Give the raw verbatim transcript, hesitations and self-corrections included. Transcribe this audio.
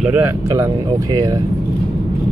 แล้วด้วยกำลังโอเคนะ